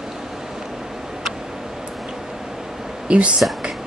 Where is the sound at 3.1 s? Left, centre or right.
Right.